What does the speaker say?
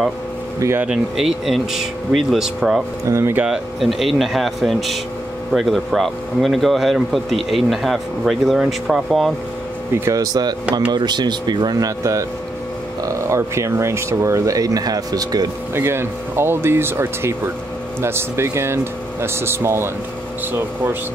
We got an 8-inch weedless prop, and then we got an 8.5-inch regular prop. I'm going to go ahead and put the 8.5 regular inch prop on because that my motor seems to be running at that RPM range to where the 8.5 is good. Again, all of these are tapered. That's the big end, that's the small end. So of course